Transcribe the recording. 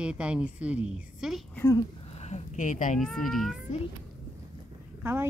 携帯にスリスリ。携帯にスリスリ。かわいい。